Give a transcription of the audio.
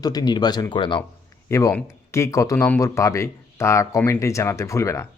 উত্তরটি নির্বাচন করে নাও এবং কে কত নম্বর পাবে তা কমেন্টে জানাতে ভুলবে না।